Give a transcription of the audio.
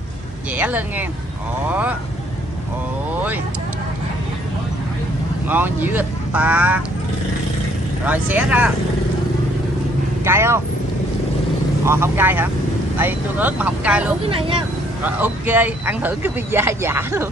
Dẻ lên nghe. Ủa. Ôi. Ngon dữ ta. Rồi xé ra. Cay không? Ồ, không cay hả? Đây tương ớt mà không cay luôn. Cái này nha. Rồi ok, ăn thử cái pizza giả luôn.